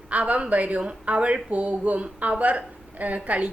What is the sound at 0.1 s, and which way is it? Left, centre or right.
A woman's voice, right.